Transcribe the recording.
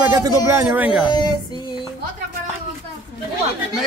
Que es tu cumpleaños, venga. Sí. Otra.